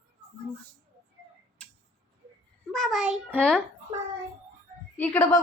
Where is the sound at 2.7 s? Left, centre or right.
Centre.